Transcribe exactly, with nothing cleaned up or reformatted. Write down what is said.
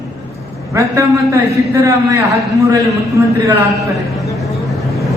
ಪ್ರಥಮತ ಸಿದ್ದರಾಮಯ್ಯ ಹದಿಮೂರರಲ್ಲಿ ಮುಖ್ಯಮಂತ್ರಿಗಳಾಗ್ತಾರೆ.